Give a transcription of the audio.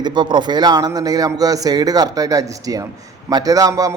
ഇതിപ്പോൾ പ്രൊഫൈലാണെന്നുണ്ടെങ്കിൽ നമുക്ക് സൈഡ് കറക്റ്റായിട്ട് അഡ്ജസ്റ്റ് ചെയ്യണം. മറ്റേതാകുമ്പോൾ.